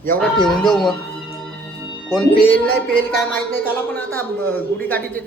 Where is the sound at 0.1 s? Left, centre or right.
Centre.